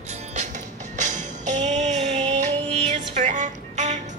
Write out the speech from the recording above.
A is for.